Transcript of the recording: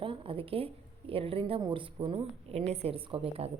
ಅದಕ್ಕೆ 2ರಿಂದ 3 ಸ್ಪೂನು ಎಣ್ಣೆ ಸೇರಿಸ್ಕೋಬೇಕಾಗುತ್ತೆ.